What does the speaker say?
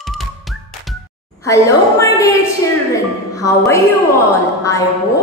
Hello my dear children, how are you all? I hope